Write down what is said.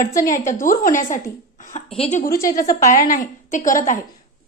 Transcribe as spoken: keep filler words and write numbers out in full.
अडचणी आहेत त्या दूर होण्यासाठी हे जे गुरुचरित्राचं पारायण आहे ते करत आहे.